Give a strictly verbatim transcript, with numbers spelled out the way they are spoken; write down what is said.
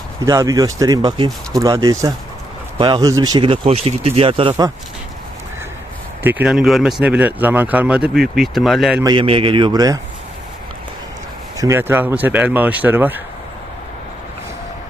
Bir daha bir göstereyim bakayım. Buralardaysa. Bayağı hızlı bir şekilde koştu gitti diğer tarafa. Tekile'nin görmesine bile zaman kalmadı. Büyük bir ihtimalle elma yemeye geliyor buraya. Çünkü etrafımız hep elma ağaçları var.